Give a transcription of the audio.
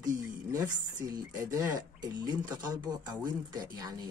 نفس الأداء اللي انت طالبه، أو انت يعني.